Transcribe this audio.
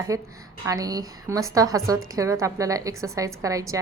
आहेत आणि मस्त हसत खेळत आपल्याला एक्सरसाइज करायची.